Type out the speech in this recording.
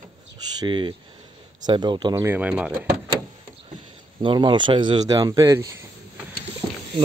și să aibă autonomie mai mare. Normal 60 de amperi.